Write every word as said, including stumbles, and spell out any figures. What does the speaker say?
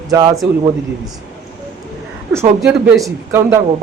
যা আছে ওর মধ্যে দিয়ে দিছি। সবজি একটু বেশি, কারণ দেখো।